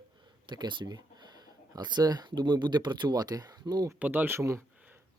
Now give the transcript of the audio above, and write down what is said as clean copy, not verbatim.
Таке собі. А це, думаю, буде працювати. Ну, в подальшому.